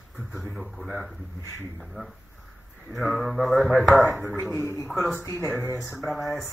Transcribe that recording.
Tutto dinoccolato, di vicino, no? Io non avrei mai fatto. Quindi in quello stile che sembrava essere.